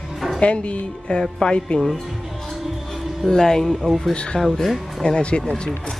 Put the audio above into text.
En die piping lijn over schouder. En hij zit natuurlijk.